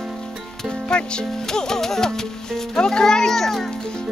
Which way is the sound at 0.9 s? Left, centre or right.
Left.